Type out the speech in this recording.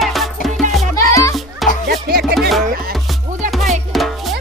ले फेंक।